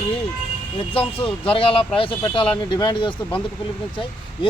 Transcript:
Exams జరగాల, ప్రవేశపెట్టాలని demand చేస్తూ బంద్కు పిలుపునిచ్చాయి.